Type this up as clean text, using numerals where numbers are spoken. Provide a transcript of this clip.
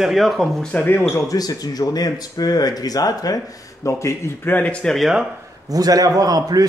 Comme vous le savez, aujourd'hui, c'est une journée un petit peu grisâtre, hein? Donc, il pleut à l'extérieur. Vous allez avoir en plus